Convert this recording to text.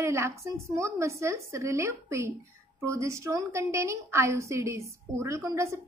Relaxing smooth muscles, relieve pain. Progesterone containing IUCDs, oral contraceptive.